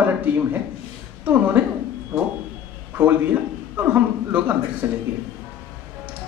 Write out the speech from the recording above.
वाला टीम है, तो उन्होंने वो खोल दिया और हम लोग अंदर चले गए।